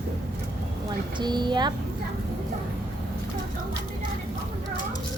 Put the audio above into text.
หวานเจี๊ยบ